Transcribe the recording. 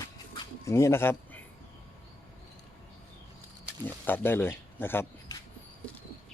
อย่างนี้นะครับ เนี่ยตัดได้เลยนะครับ